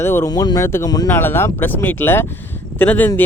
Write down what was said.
ஒரு 3 மணி நேரத்துக்கு முன்னால் தான் ப்ரெஸ் மீட்டில் தினத்தந்தி.